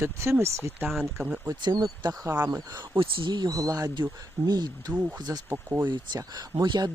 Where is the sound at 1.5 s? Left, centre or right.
Right.